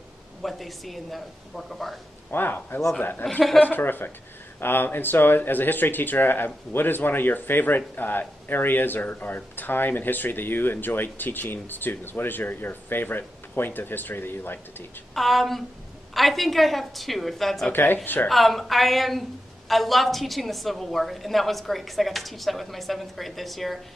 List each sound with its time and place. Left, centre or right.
0.4 s a woman's voice: centre
2.3 s speech: left
15.1 s a woman's voice: centre
18.0 s speech: left
18.3 s a woman's voice: centre